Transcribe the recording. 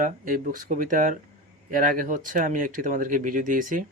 এই বুকস কবিতার এর আগে হচ্ছে আমি একটি তোমাদেরকে ভিডিও দিয়েছি।